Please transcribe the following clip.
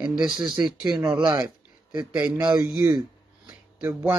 And this is eternal life, that they know you, the one.